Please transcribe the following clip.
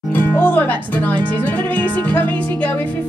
All the way back to the 90s. With a bit of easy come, easy go if you